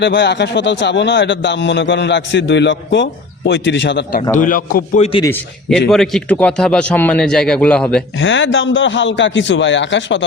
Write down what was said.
ভাই আকাশ পাতাল চাবো না, এটার দাম মনে করেন রাখছি 2,35,000 টাকা। 2,35,000। এরপরে কি একটু কথা বা সম্মানের জায়গাগুলো হবে? হ্যাঁ, দাম দর হালকা কিছু ভাই, আকাশ পাতাল।